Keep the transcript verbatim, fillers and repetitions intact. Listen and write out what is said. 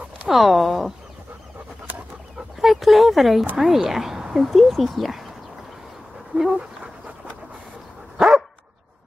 Oh, how clever are you? Are you? Is Daisy here? No.